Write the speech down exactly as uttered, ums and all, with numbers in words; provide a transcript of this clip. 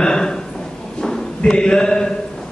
Del